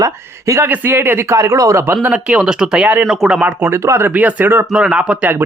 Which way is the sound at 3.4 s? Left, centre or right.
Right.